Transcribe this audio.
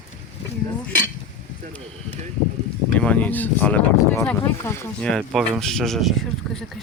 Już. Nie ma nic, ale bardzo To jest ładne. Naklejka jakaś. Nie, powiem szczerze, że W środku jest jakaś.